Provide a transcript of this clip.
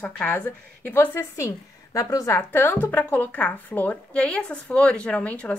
Sua casa. E você sim, dá pra usar tanto pra colocar flor, e aí essas flores, geralmente, elas